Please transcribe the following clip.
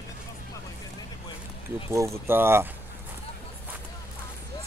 Que o povo tá.